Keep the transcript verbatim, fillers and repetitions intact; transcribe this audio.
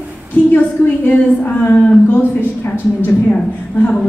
Kingyo sukui is um, goldfish catching in Japan. They'll have a